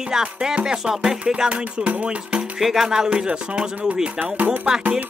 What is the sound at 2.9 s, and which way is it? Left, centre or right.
Speech, centre.